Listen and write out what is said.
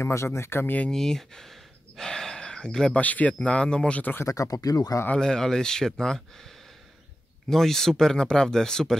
Nie ma żadnych kamieni. Gleba świetna, no może trochę taka popielucha, ale jest świetna. No i super, naprawdę, super.